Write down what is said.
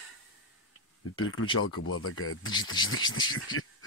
И переключалка была такая.